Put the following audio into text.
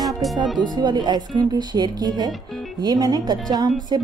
आपके साथ दूसरी वाली आइसक्रीम भी शेयर की है। ये मैंने कच्चा आम से।